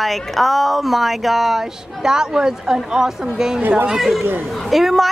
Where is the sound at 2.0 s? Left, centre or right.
Centre.